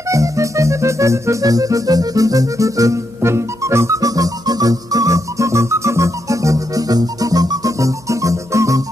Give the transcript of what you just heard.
(no speech)